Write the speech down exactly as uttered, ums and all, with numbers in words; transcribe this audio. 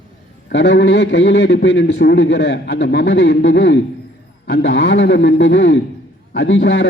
கடவுளையே கையிலே எடுப்பேன் என்று சொல்லுகிற அந்த மமதை என்பது, அந்த ஆணவம் என்பது அதிகார.